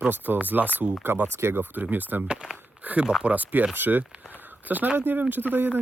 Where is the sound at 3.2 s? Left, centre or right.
Right.